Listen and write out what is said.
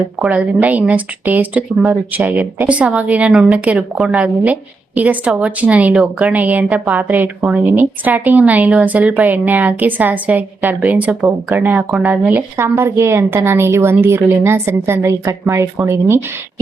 ರುಬ್ಕೊಳ್ಳೋದ್ರಿಂದ ಇನ್ನಷ್ಟು ಟೇಸ್ಟ್ ತುಂಬಾ ರುಚಿಯಾಗಿರುತ್ತೆ. ಸಾಮಗ್ರಿನ ನುಣ್ಣಕ್ಕೆ ರುಬ್ಕೊಂಡಾದ್ಮೇಲೆ ಈಗ ಸ್ಟವ್ ಹಚ್ಚಿ ನಾನು ಇಲ್ಲಿ ಒಗ್ಗರಣೆಗೆ ಅಂತ ಪಾತ್ರೆ ಇಟ್ಕೊಂಡಿದ್ದೀನಿ. ಸ್ಟಾರ್ಟಿಂಗ್ ನಾನು ಇಲ್ಲಿ ಒಂದ್ ಸ್ವಲ್ಪ ಎಣ್ಣೆ ಹಾಕಿ, ಸಾಸಿವೆ ಹಾಕಿ, ಕರ್ಬೇವಿನ ಸೊಪ್ಪು ಒಗ್ಗರಣೆ ಹಾಕೊಂಡಾದ್ಮೇಲೆ ಸಾಂಬಾರ್ಗೆ ಅಂತ ನಾನು ಇಲ್ಲಿ ಒಂದ್ ಈರುಳ್ಳಿನ ಸಣ್ಣ ಸಣ್ಣದಾಗಿ ಕಟ್ ಮಾಡಿ ಇಟ್ಕೊಂಡಿದ್ದೀನಿ.